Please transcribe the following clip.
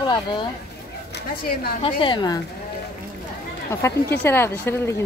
Bo'ladi. Tashlayman. Tashlayman. Fatim kechiradi shirinligini.